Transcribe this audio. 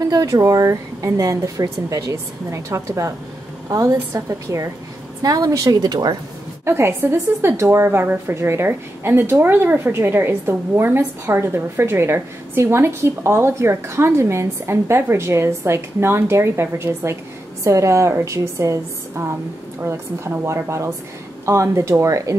And go drawer, and then the fruits and veggies. And then I talked about all this stuff up here. So now let me show you the door. Okay, so this is the door of our refrigerator, and the door of the refrigerator is the warmest part of the refrigerator. So you want to keep all of your condiments and beverages, like non-dairy beverages like soda or juices, or like some kind of water bottles, on the door.